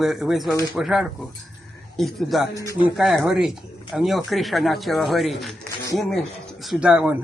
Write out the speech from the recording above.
Визвали пожарку і туди. Він каже, горить, а в нього криша почала горіти. І ми сюди, вон,